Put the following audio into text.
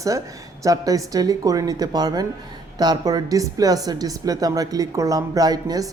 চারটা স্টাইলই করে নিতে পারবেন। তারপরে ডিসপ্লে আছে, ডিসপ্লেতে আমরা ক্লিক করলাম, ব্রাইটনেস।